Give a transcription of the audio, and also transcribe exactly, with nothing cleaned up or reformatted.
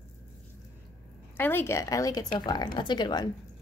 I like it. I like it so far. That's a good one.